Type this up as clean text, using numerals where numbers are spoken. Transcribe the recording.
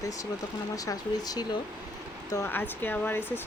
এসেছিলো, তখন আমার শাশুড়ি ছিল। তো আজকে আবার এসেছি।